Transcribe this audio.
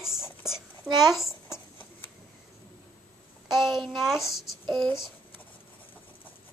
Nest. A nest is.